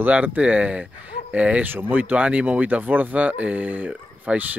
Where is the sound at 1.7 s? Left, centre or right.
Right.